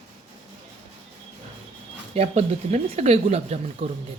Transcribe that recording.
या पद्धतीने मी सगळे गुलाबजामुन करून घेते.